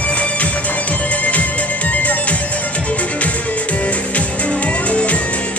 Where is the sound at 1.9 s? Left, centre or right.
Left.